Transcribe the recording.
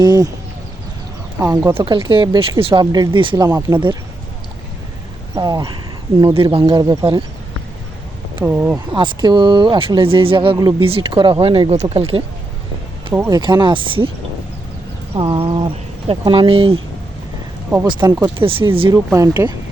গতকালকে বেশ কিছু আপডেট দিয়েছিলাম আপনাদের নদীর ভাঙ্গার ব্যাপারে। তো আজকেও আসলে যেই জায়গাগুলো ভিজিট করা হয় নাই গতকালকে, তো এখানে আসছি। আর এখন আমি অবস্থান করতেছি জিরো পয়েন্টে।